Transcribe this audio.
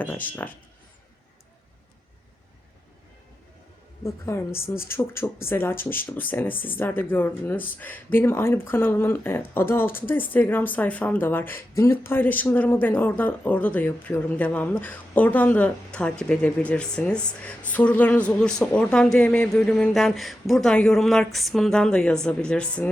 Arkadaşlar. Bakar mısınız? Çok çok güzel açmıştı bu sene. Sizler de gördünüz. Benim aynı bu kanalımın adı altında Instagram sayfam da var. Günlük paylaşımlarımı ben orada da yapıyorum devamlı. Oradan da takip edebilirsiniz. Sorularınız olursa oradan DM bölümünden, buradan yorumlar kısmından da yazabilirsiniz.